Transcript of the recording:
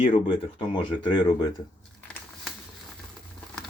Робити, хто може три робити.